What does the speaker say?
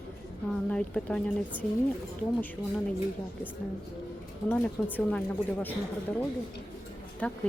Навіть питання не в ціні, а в тому, що вона не є якісною. Вона не функціональна буде в вашому гардеробі. Такий.